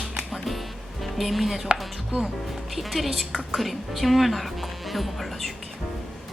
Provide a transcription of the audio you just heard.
많이 예민해져가지고 티트리 시카크림 식물나라 거 이거 발라줄게요.